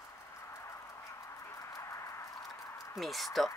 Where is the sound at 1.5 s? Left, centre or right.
Left.